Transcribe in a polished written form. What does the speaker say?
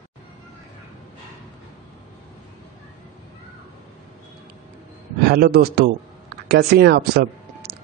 Hello दोस्तों, कैसे हैं आप सब।